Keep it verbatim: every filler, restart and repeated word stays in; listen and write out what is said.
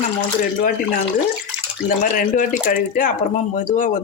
நம்ம வந்து ரெண்டு வாட்டி நான் வந்து இந்த மாதிரி ரெண்டு வாட்டி கழுவிட்டு அப்புறமா மெதுவாக வந்து.